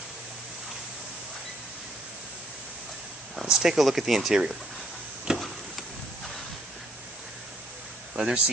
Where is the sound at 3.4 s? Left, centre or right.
Centre.